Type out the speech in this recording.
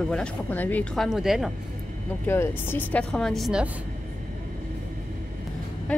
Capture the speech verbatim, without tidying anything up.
Voilà, je crois qu'on a vu les trois modèles. Donc euh, six quatre-vingt-dix-neuf.